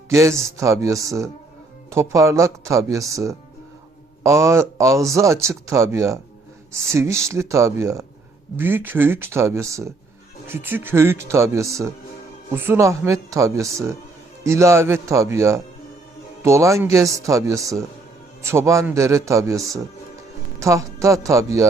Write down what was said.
Gez tabyası, Toparlak tabyası, Ağzı açık tabya, Sevişli tabya, Büyük Höyük tabyası, Küçük Höyük tabyası, Uzun Ahmet tabyası, İlave tabya, Dolangez tabyası, Çobandere tabyası, Tahta tabya.